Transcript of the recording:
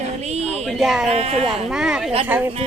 คุณยายขยันมากเลยค่ะ FC.